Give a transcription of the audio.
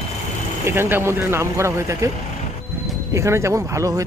এখানকার মন্দিরের নাম করা হয়ে থাকে। এখানে যেমন ভালো হয়ে।